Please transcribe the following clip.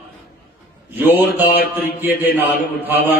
زوردار طریقے دے نال اٹھاواں۔